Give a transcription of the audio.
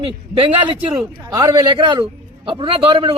బెంగాల్ ఇచ్చిర్రు 6,000 ఎకరాలు. అప్పుడున్న గవర్నమెంట్.